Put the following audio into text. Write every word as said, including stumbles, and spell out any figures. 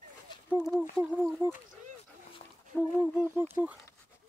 Бух-бух-бух-бух-бух. Бух-бух-бух-бух-бух.